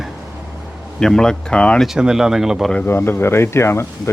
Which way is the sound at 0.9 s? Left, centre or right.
Centre.